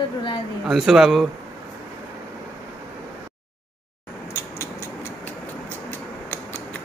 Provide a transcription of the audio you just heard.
Anshu Babu.